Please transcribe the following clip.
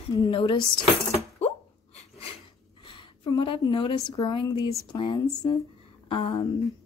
Noticed, ooh, from what I've noticed growing these plants,